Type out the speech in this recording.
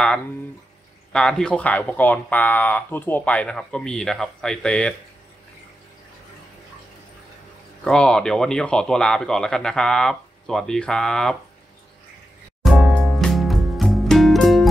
ร้านที่เขาขายอุปกรณ์ปลาทั่วๆไปนะครับ ก็มีนะครับไซเตส ก็เดี๋ยววันนี้ก็ขอตัวลาไปก่อนแล้วกันนะครับ สวัสดีครับ